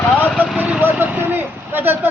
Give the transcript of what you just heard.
Power पक्ष नहीं, वर पक्ष नहीं, कशाच.